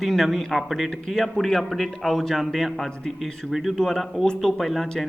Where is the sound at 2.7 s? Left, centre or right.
Centre.